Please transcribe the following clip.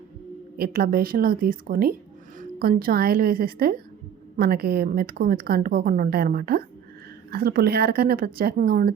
ఇట్లా బేషన్లోకి తీసుకొని కొంచెం ఆయిల్ వేసేస్తే మనకి మెతుకు మెతుకు అంటుకోకుండా ఉంటాయన్నమాట. అసలు పులిహోరకనే ప్రత్యేకంగా.